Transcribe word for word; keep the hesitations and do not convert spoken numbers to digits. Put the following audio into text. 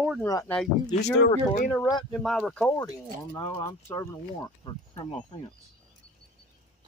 Recording right now. You, You still you're, you're recording? interrupting my recording. Well, no, I'm serving a warrant for criminal offense.